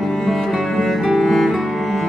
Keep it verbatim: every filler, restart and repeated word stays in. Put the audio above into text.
(no speech)